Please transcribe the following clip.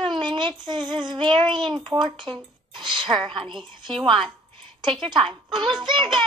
Minutes, this is very important. Sure, honey, if you want. Take your time. Almost there, guys.